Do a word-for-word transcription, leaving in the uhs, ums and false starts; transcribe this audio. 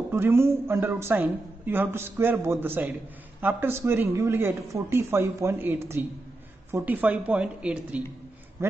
To remove under root sign, you have to square both the side. After squaring, you will get forty-five point eight three. forty-five point eight three. When